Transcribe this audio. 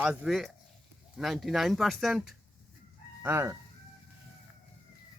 বাঁচবে 99%। হ্যাঁ।